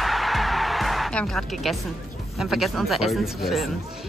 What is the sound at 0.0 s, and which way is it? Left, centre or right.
Music, centre.